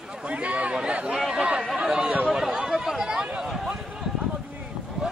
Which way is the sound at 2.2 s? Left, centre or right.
Centre.